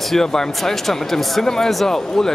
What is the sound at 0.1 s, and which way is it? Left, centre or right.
Speech, centre.